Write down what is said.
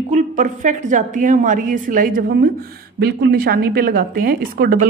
बिल्कुल परफेक्ट जाती है हमारी ये सिलाई जब हम बिल्कुल निशानी पे लगाते हैं। इसको डबल।